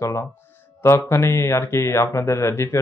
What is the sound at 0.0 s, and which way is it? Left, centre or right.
Speech, left.